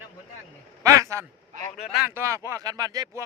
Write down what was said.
ไปสั่น ออกเดินทางต่อ พ้อกันบ้านยายปวง